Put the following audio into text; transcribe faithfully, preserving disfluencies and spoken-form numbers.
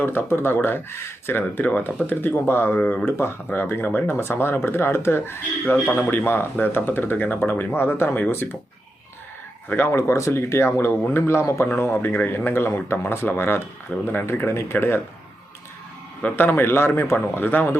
ஒரு தப்பு இருந்தால் கூட, சரி அந்த திரு தப்பை திருத்திக்கோம்பா, அவர் விடுப்பா அவர் அப்படிங்கிற மாதிரி நம்ம சமாதானப்படுத்திட்டு அடுத்த ஏதாவது பண்ண முடியுமா, அந்த தப்பை திருத்தத்துக்கு என்ன பண்ண முடியுமோ அதை தான் நம்ம யோசிப்போம். அதுக்காக அவங்கள குறை சொல்லிக்கிட்டே அவங்கள ஒன்றும் இல்லாமல் பண்ணணும் அப்படிங்கிற எண்ணங்கள் நம்மகிட்ட மனசில் வராது. அது வந்து நன்றி கடனே கிடையாது. அதைத்தான் நம்ம எல்லாருமே பண்ணுவோம். அதுதான் வந்து.